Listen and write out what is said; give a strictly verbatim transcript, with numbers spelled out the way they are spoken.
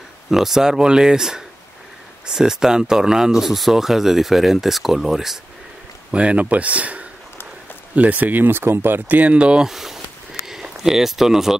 Los árboles se están tornando sus hojas de diferentes colores. Bueno, pues les seguimos compartiendo esto nosotros.